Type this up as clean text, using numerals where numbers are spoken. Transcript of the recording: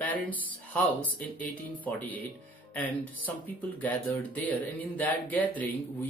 parents' house in 1848, and some people gathered there, and in that gathering we